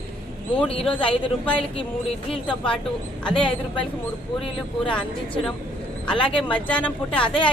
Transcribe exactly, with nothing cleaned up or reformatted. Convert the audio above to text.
మూడు ఈరోజు ఐదు రూపాయలకి మూడు ఇడ్లీలతో పాటు అదే ఐదు రూపాయలకి మూడు పూరీలు కూర అందించడం, అలాగే మధ్యాహ్నం పూట అదే.